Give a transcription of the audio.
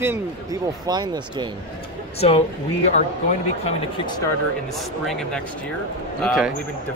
Can people find this game? So we are going to be coming to Kickstarter in the spring of next year. Okay. We've been